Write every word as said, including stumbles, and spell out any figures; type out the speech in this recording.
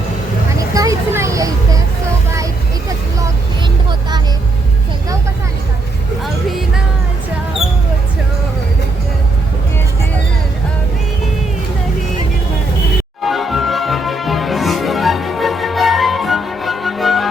आणि काहीच नाही आहे इथे. सो गाईज, इथंच व्लॉग एंड होत आहे. चल, जाऊ का सानिका? अभी ना जाओ छोड़ कर, ये दिल अभी नहीं भरा.